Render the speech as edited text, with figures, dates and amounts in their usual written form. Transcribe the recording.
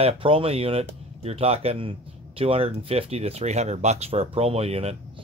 A promo unit, you're talking 250 to 300 bucks for a promo unit.